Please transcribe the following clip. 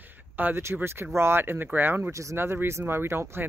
The tubers could rot in the ground, which is another reason why we don't plant